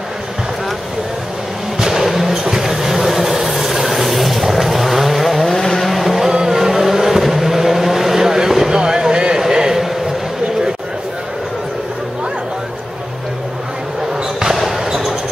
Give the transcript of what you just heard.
No.